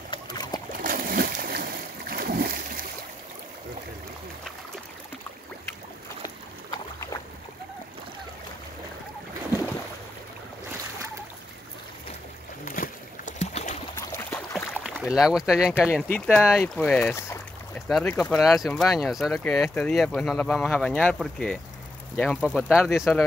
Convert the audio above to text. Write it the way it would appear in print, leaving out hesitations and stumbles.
El agua está bien calientita y pues está rico para darse un baño, solo que este día pues no nos vamos a bañar porque ya es un poco tarde y solo